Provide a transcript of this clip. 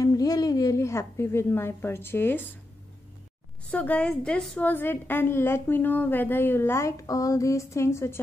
I'm really, really happy with my purchase. So guys, this was it, and let me know whether you liked all these things which